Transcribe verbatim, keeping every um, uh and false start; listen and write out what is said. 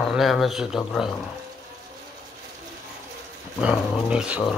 Ne, mislim dobro je ono. No, ništa.